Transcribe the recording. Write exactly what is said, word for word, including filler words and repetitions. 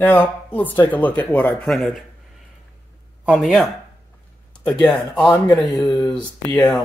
Now, let's take a look at what I printed on the M. Again, I'm gonna use the M.